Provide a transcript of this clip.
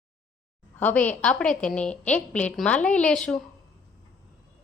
હવે આપણે તેને એક પ્લેટમાં લઈ લેશું.